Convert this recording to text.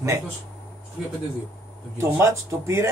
Ναι. Βάζοντας στο 3-5-2. Το μάτς το πήρε.